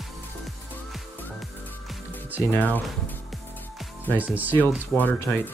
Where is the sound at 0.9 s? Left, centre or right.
Centre.